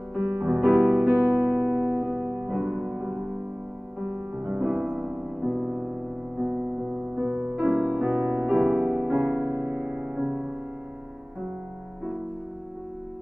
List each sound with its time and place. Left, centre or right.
0.1 s music: right
1.1 s music: centre
1.6 s music: centre
4.4 s music: right
4.6 s music: centre
7.2 s music: right
7.7 s music: right
8.0 s music: right
8.5 s music: centre
9.4 s music: right
9.9 s music: centre